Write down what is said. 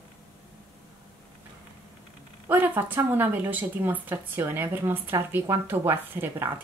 Ora facciamo una veloce dimostrazione per mostrarvi quanto può essere pratico.